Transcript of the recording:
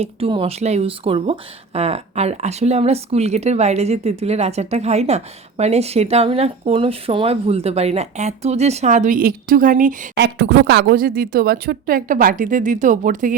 একটু মশলা ইউজ করব। আর আসলে আমরা স্কুল গেটের বাইরে যে তেঁতুলের আচারটা খাই না, মানে সেটা আমি না কোনো সময় ভুলতে পারি না। এত যে স্বাদ, ওই একটুখানি এক টুকরো কাগজে দিত বা ছোট্ট একটা বাটিতে দিত, ওপর থেকে।